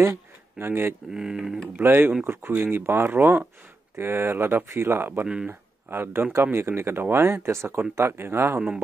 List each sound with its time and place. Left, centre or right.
0.0 s a sound: right
1.1 s speech: centre
1.8 s speech: right
5.2 s speech: centre
5.5 s speech: right
8.5 s speech: centre